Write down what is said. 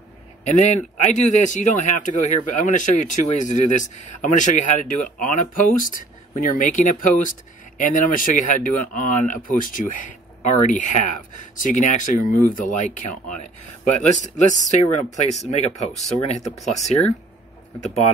And then I do this, you don't have to go here, but I'm going to show you two ways to do this. I'm going to show you how to do it on a post when you're making a post, and then I'm going to show you how to do it on a post you already have, so you can actually remove the like count on it. But let's say we're going to make a post. So we're going to hit the plus here at the bottom.